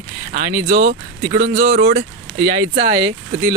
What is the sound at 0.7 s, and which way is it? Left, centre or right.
Speech, right.